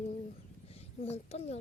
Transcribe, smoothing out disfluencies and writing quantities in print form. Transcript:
Mantan ya.